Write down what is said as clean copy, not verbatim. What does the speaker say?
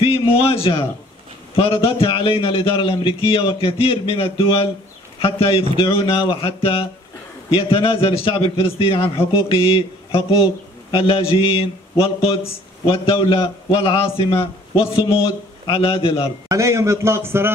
في مواجهة فرضتها علينا الإدارة الأمريكية وكثير من الدول حتى يخضعونا وحتى يتنازل الشعب الفلسطيني عن حقوقه، حقوق اللاجئين والقدس والدولة والعاصمة والصمود على هذه الأرض. عليهم إطلاق سراح.